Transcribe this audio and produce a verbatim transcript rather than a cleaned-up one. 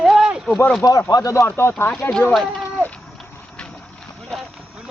ઉભો ઉભો હો તો દોડતો થાકે જેવો હોય.